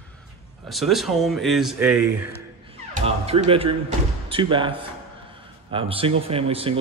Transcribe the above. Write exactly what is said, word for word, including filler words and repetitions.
Uh, so this home is a um, three bedroom, two bath, um, single family, single